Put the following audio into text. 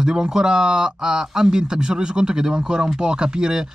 Devo ancora ambientare, mi sono reso conto che devo ancora un po' capire.